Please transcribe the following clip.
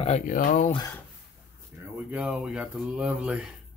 All right, y'all. Here we go. We got the lovely